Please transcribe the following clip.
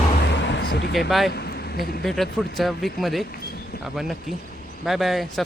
So ठीक आहे, bye. भेटत पुढच्या वीकमध्ये आपण नक्की. Bye bye.